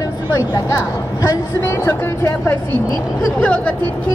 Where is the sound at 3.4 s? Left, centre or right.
Centre.